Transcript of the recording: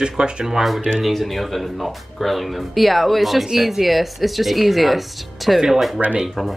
Just question why we're doing these in the oven and not grilling them. Yeah, well, it's just easiest. It's just easiest to. I feel like Remy from